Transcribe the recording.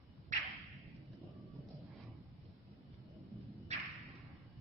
(no speech)